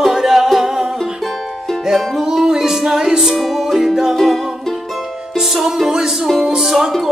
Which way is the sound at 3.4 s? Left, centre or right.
Centre.